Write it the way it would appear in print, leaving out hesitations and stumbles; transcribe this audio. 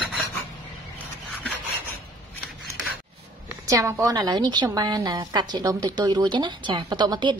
ចាបងប្អូនឥឡូវនេះខ្ញុំបានកាត់ជាដុំតូចៗរួចណាចាបន្តមកទៀត។